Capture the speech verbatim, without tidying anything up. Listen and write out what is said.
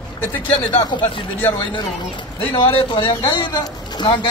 Ĩtĩkia nĩ ndakũbatithĩria rũĩ-inĩ rũrũ thĩinĩ wa rĩtwa rĩa Ngai Ithe na Ngai.